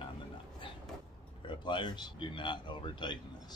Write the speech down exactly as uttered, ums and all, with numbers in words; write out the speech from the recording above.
On the nut. Pair of pliers, do not over tighten this.